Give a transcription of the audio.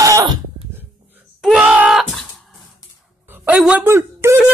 I want more.